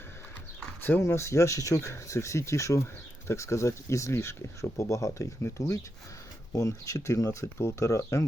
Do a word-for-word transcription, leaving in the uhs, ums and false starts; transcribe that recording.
Це у нас ящичок, це всі ті, що, так сказати, излишки, щоб побагато їх не тулить. Вон чотирнадцять півтора.